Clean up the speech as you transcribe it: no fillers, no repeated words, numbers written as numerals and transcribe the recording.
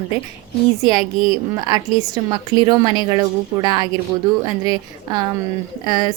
ಈಸಿಯಾಗಿ ಅಟ್ಲೀಸ್ಟ್ ಮಕ್ಕಳಿರೋ ಮನೆಗಳಿಗೂ ಕೂಡ ಆಗಿರ್ಬೋದು, ಅಂದರೆ.